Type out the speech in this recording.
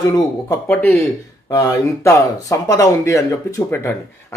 ఒకప్పటి ఇంత సంపద ఉంది అని చెప్పి చూపెట్టండి.